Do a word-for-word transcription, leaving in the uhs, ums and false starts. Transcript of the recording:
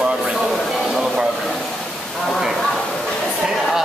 Para Brenda. Solo para Brenda. Ok. ¿Qué?